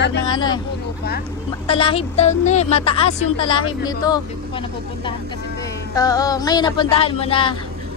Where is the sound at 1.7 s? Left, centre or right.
Centre.